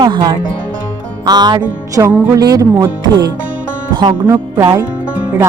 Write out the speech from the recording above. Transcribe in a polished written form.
পাহাড় আর জঙ্গলের মধ্যে ভগ্নপ্রায়।